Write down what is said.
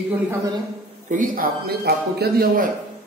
क्यों लिखा मैंने? क्योंकि आपको क्या दिया हुआ है?